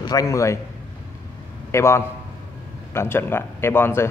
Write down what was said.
Rank 10 Ebon, đoán chuẩn các bạn, Ebon The.